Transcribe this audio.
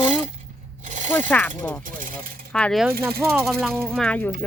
น กล้วยสาบบ่ กล้วยครับ ค่ะเดี๋ยวนะพ่อกำลังมาอยู่